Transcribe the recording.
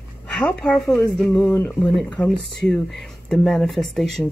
How powerful is the moon when it comes to the manifestation?